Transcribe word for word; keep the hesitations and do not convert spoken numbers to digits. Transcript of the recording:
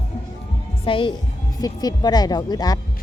ใส่ฟิตฟิตบ่ได้ดอกอึดอัด